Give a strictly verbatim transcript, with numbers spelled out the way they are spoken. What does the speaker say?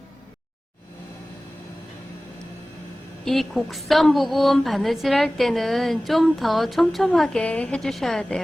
이 곡선 부분 바느질 할 때는 좀 더 촘촘하게 해주셔야 돼요.